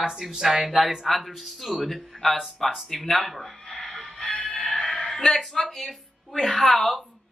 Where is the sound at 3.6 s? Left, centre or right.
Centre.